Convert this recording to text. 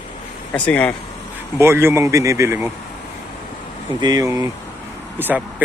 Kasi nga, volume ang binibili mo. Hindi yung isa.